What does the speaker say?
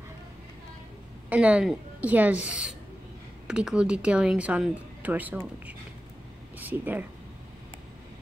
And then he has pretty cool detailings on the torso, which you see there.